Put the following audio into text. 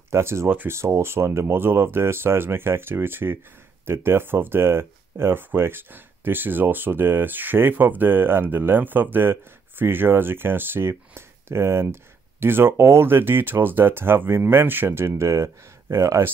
That is what we saw also on the model of the seismic activity, the depth of the earthquakes. This is also the shape of the and the length of the fissure, as you can see. And these are all the details that have been mentioned in the.